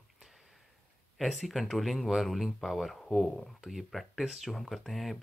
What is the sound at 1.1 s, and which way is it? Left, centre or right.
Speech, centre.